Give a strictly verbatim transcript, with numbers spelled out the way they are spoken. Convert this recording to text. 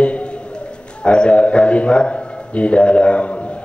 Ada kalimat di dalam.